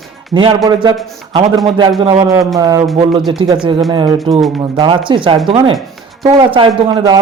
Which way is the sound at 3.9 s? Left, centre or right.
Centre.